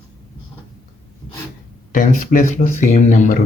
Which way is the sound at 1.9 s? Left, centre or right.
Left.